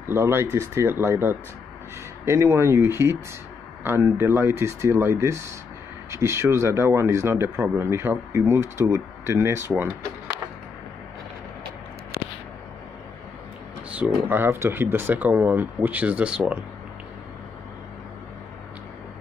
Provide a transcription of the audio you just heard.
The light is still like that. Anyone you hit and the light is still like this, it shows that that one is not the problem. You move to the next one. So I have to hit the second one, which is this one.